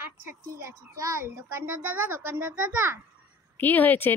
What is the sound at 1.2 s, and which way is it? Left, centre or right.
A child's voice, right.